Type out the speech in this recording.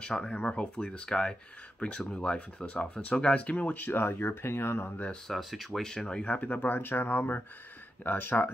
Schottenheimer. Hopefully this guy brings some new life into this offense. So, guys, give me your opinion on this situation. Are you happy that Brian Schottenheimer